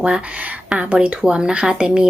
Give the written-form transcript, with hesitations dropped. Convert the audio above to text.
ว่าบ่ได้ท่วมนะคะ แต่มี